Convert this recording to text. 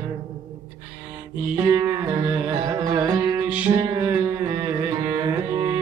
Yine her şey.